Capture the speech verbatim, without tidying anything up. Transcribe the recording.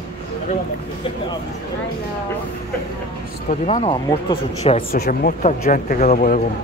Sto divano ha molto successo, c'è molta gente che lo vuole comprare.